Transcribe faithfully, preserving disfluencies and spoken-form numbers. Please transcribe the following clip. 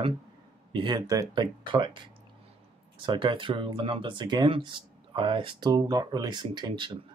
You heard that big click. So go through all the numbers again. I still not releasing tension.